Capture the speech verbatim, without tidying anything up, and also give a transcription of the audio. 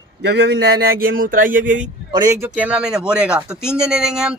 जो अभी अभी नया नया गेम में उतरा है अभी अभी, और एक जो कैमरा मैन है वो रहेगा। तो तीन जने रहेंगे हम।